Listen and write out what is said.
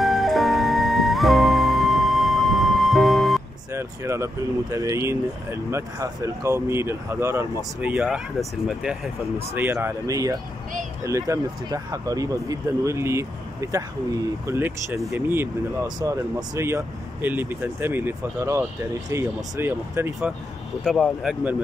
مساء الخير على كل المتابعين. المتحف القومي للحضارة المصرية أحدث المتاحف المصرية العالمية اللي تم افتتاحها قريبا جدا، واللي بتحوي collection جميل من الآثار المصرية اللي بتنتمي لفترات تاريخية مصرية مختلفة. وطبعا أجمل.